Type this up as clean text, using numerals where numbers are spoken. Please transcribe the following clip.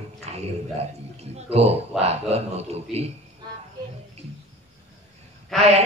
Cair berarti iki. Go wadon nutupi. Kayaknya.